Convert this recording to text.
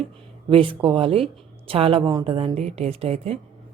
వేసుకోవాలి. చాలా బాగుంటుందండి టేస్ట్ అయితే.